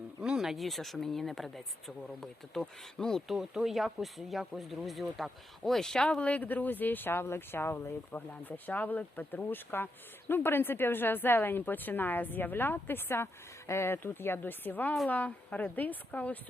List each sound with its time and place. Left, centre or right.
0.2 s speech: centre
3.2 s speech: centre; by 16.4 s left